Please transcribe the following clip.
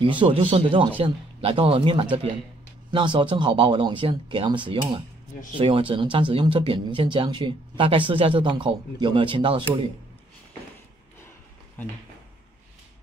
于是我就顺着这网线来到了面板这边，那时候正好把我的网线给他们使用了，所以我只能暂时用这扁平线接上去，大概试下这端口有没有签到的速率。看。